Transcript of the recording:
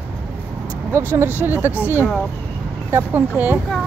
В общем, решили такси. ขอบคุณค่ะ.